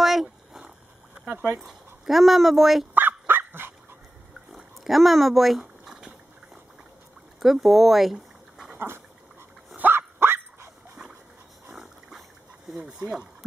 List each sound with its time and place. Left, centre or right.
0.0 s a sound: centre
1.1 s speech: centre
2.0 s speech: centre
2.9 s dog: right
4.5 s pig: centre
7.3 s speech: centre
8.7 s dog: right
9.8 s dog: right
11.7 s a sound: centre
12.7 s speech: centre